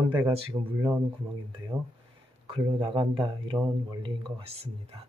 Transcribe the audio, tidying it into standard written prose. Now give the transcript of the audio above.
가운데가 지금 물 나오는 구멍인데요. 글로 나간다, 이런 원리인 것 같습니다.